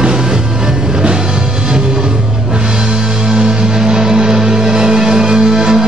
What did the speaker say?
(no speech)